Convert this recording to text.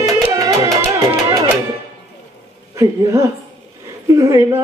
అయ్యా నాయనా.